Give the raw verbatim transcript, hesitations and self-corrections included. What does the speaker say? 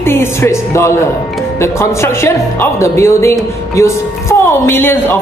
Straits dollar. The construction of the building used four millions of